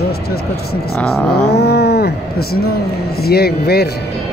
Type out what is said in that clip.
2, 3, 4, 5, 6. Ah. Pues si no, Bien, ver.